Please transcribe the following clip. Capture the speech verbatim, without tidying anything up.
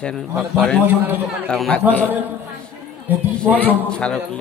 বা করেন, তা ওনাকে সেই স্মারক।